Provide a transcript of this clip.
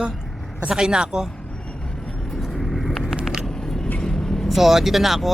Sasakay na ako. So, dito na ako.